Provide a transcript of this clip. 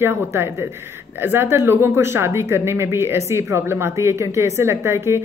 क्या होता है, ज़्यादातर लोगों को शादी करने में भी ऐसी प्रॉब्लम आती है, क्योंकि ऐसे लगता है कि।